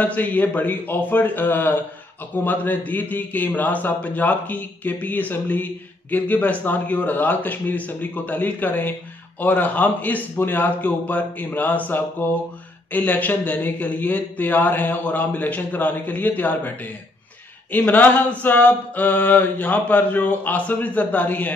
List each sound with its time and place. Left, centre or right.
0.0 s a man's voice: left